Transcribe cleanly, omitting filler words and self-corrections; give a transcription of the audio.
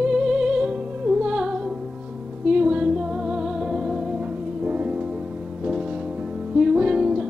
In love, you and I. You and